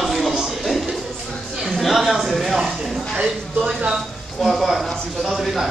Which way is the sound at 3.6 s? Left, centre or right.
Right.